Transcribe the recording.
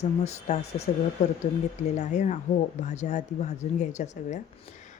मस्त असं सगळं परतून घेतलेलं आहे. हो, भाज्या आधी भाजून घ्यायच्या सगळ्या.